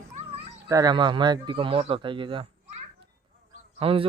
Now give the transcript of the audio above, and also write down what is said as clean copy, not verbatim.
તારે આમાં મયંક દીકો મોટો થઈ ગયો છે. હું.